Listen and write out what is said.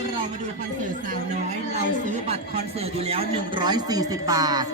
เรามาดูคอนเสิร์ตสาวน้อย เราซื้อบัตรคอนเสิร์ตอยู่แล้ว 140 บาท